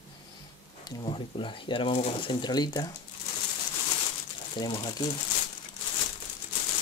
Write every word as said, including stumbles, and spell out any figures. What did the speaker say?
Tenemos auriculares. Y ahora vamos con la centralita. La tenemos aquí.